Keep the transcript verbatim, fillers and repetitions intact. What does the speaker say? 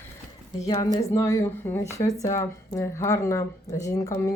Я не знаю, що ця гарна жінка мені.